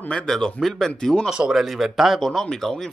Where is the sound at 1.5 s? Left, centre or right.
Centre.